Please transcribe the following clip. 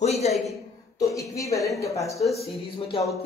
हो ही जाएगी। तो equivalent capacitor series में क्या होती